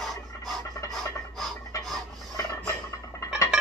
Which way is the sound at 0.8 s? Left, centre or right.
Centre.